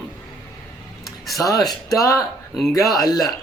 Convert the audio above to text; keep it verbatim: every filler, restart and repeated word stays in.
ಸಾಷ್ಟಾಂಗ ಅಲ್ಲ.